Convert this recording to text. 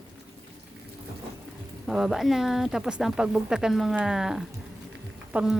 Mababa na. Tapos na ang pagbugtak kan mga pang